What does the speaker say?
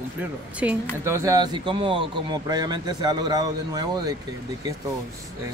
Cumplirlo. Sí. Entonces, así como previamente se ha logrado de nuevo de que estos